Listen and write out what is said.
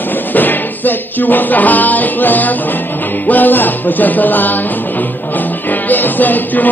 You said you was a high class, well, that was just a lie. You said you